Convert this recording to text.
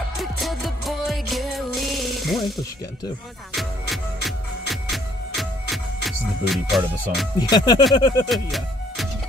More English again, too. This is the booty part of the song. Yeah.